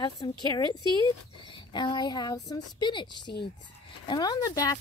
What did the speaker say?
I have some carrot seeds and I have some spinach seeds. And on the back